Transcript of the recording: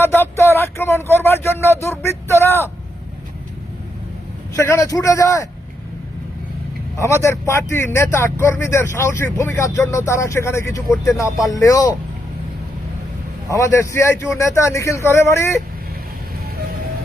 দপ্তর আক্রমণ করবার জন্য দুর্বৃত্তরা সেখানে ছুটে যায়। আমাদের পার্টি নেতা কর্মীদের সাহসী ভূমিকার জন্য তারা সেখানে কিছু করতে না পারলেও আমাদের সিআইটিইউ নেতা নিখিল করেবাড়ি।